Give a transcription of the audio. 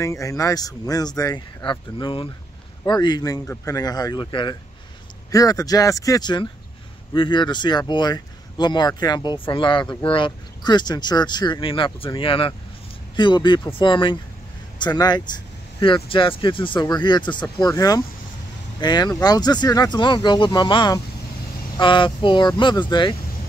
A nice Wednesday afternoon or evening, depending on how you look at it. Here at the Jazz Kitchen, we're here to see our boy Lamar Campbell from Light of the World Christian Church here in Indianapolis, Indiana. He will be performing tonight here at the Jazz Kitchen, so we're here to support him. And I was just here not too long ago with my mom for Mother's Day.